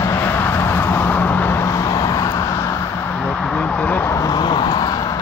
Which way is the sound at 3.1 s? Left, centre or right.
Centre.